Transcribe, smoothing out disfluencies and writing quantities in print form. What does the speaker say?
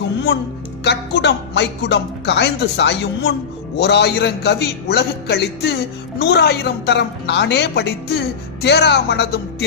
முன் கட்குடம் மைக்குடம் காய்ந்து சாயும் முன் 1000 கவி உலகு கழித்து 100,000 தரம் நானே படித்து தேரா மனதும்.